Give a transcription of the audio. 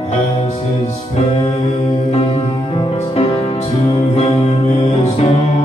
As his fate to him is known.